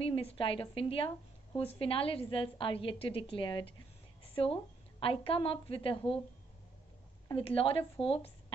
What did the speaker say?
Miss Pride of India, whose finale results are yet to declared. So I come up with a hope, with lot of hopes.